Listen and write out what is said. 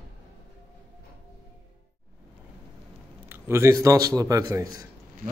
O'zingiz tanishtirib bersangiz.